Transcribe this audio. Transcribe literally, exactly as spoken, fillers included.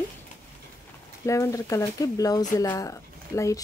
Lavender కలర్కి blouse ఇలా light.